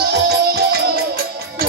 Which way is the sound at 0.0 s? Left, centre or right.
Right.